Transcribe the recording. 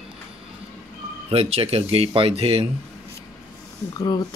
Red checker gay pied hen. Growth.